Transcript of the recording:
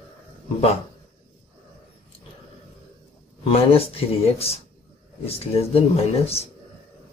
বা -3x is less than minus।